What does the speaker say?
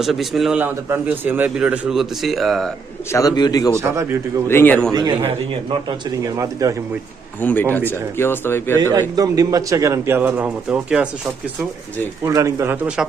দর্শক, বিসমিল্লাহ বলে আমাদের প্রাণপ্রিয় সিএম ভাই ভিডিওটা শুরু করতেছি। সাদা বিউটি কবুতর। সাদা বিউটি কবুতর। রিং এর মনে হয়, রিং এর, হ্যাঁ, রিং এর। নটটা হচ্ছে রিং এর, মাদিটা হোমবিট। Home bit. আচ্ছা, কি অবস্থা ভাই পেয়ারটা ভাই? একদম ডিম বাচ্চা গ্যারান্টি আল্লাহর রহমতে, ওকে আছে সবকিছু। ফুল রানিং হয়তো।